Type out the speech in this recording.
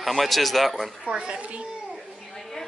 How much is that one? $450.